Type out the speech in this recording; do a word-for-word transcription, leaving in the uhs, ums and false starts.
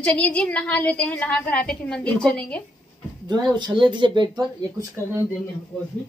चलिए जी हम नहा लेते हैं, नहा कर आते फिर मंदिर चलेंगे। जो है उछलने दीजिए बेड पर, ये कुछ करने नहीं देंगे हमको अभी।